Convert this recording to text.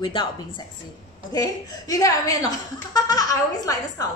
Without being sexy. Okay? You get what I mean? I always like this kind of.